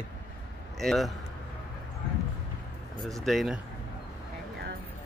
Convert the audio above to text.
And this is Dana. Hey, y'all.